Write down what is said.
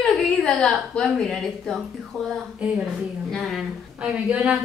Lo que hice acá. Pueden mirar esto. Qué joda. Es divertido. No, no, no. Ay, me quedó nada.